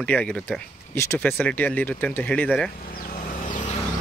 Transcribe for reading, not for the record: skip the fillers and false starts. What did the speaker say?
ಆಗಿರುತ್ತೆ. ಇಷ್ಟು ಫೆಸಿಲಿಟಿ ಅಲ್ಲಿರುತ್ತೆ ಅಂತ ಹೇಳಿದ್ದಾರೆ.